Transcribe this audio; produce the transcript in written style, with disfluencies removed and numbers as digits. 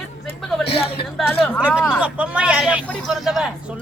செண்பகவல்லியாக இருந்தாலும் அப்பம்மா யாரு? எப்படி பிறந்தவ?